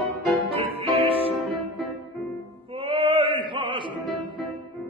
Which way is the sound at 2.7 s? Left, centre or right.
Centre.